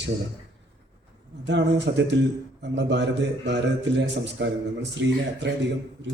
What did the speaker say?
അതാണ് സത്യത്തിൽ നമ്മുടെ ഭാരതത്തിലെ സംസ്കാരം. നമ്മൾ സ്ത്രീനെ അത്രയധികം ഒരു